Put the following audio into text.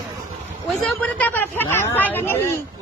ওই যে উপরে তারপরে ফেকা জায়গা নেই।